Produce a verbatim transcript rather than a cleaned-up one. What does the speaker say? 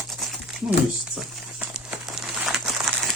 Ну і ось це.